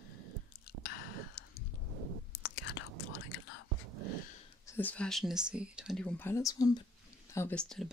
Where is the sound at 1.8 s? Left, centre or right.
Right.